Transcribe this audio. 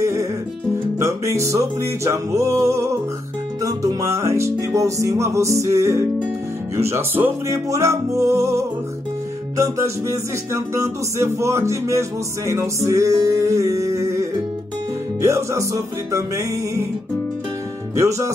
Também sofri de amor, tanto mais igualzinho a você. Eu já sofri por amor, tantas vezes tentando ser forte mesmo sem não ser. Eu já sofri também, eu já